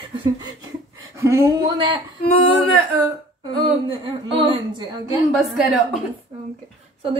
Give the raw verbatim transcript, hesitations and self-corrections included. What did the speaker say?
മൂന്ന് മൂന്ന് മൂന്ന് മൂന്ന് അഞ്ച്. ഓക്കെ, ബസ്കരോ. ഓക്കെ. സോ.